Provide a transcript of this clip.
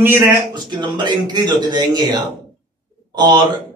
है उसके number increase होते जाएंगे यहाँ। और।